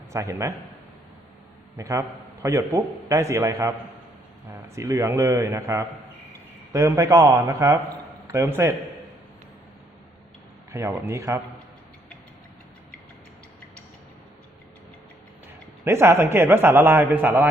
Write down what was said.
ใส่เห็นไหม นะครับ พอหยดปุ๊บได้สีอะไรครับ สีเหลืองเลยนะครับ เติมไปก่อนนะครับ เติมเสร็จ เขย่าแบบนี้ครับ นักศึกษาสังเกตว่าสารละลายเป็นสารละลาย